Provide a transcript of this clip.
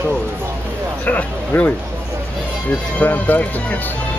Really, it's fantastic.